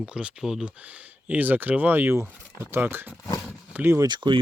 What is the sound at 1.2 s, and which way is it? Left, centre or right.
Speech, right.